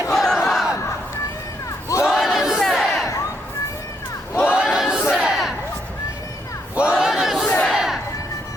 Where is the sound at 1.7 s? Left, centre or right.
Left.